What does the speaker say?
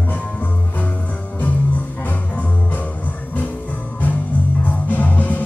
(no speech)